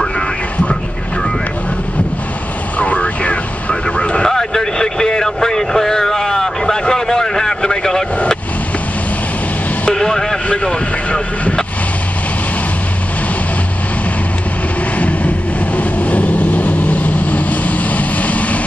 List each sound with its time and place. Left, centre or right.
2.8 s vehicle: left; by 8.0 s centre
9.8 s vehicle: centre
10.5 s speech: left
15.0 s vehicle: left